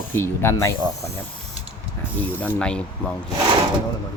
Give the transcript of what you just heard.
ที่อยู่ด้านในออกก่อนครับ ที่อยู่ด้านในมองเห็น